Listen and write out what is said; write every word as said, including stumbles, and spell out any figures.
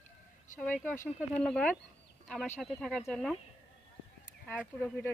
সবাইকে অসংখ্য ধন্যবাদ আমার সাথে থাকার জন্য। আর পুরো ভিডিও।